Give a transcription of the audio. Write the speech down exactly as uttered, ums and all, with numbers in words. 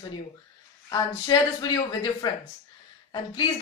Video and share this video with your friends. And please.